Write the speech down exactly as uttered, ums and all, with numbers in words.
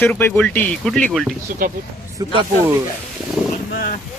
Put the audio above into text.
रुपये गोल्टी. कुठली गोल्टी? सुकापूर. सुकापूर.